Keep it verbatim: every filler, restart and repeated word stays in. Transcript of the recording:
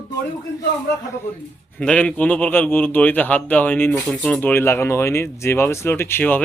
দড়িও কিন্তু আমরা খাটো করিনি। দেখেন, কোনো প্রকার গরুর দড়িতে হাত দেওয়া হয়নি, নতুন কোনো দড়ি লাগানো হয়নি, যেভাবে ছিল ঠিক সেভাবে।